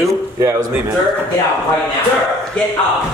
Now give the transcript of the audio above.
Yeah, it was me, man. Dirk, get out right now. Dirk, get out.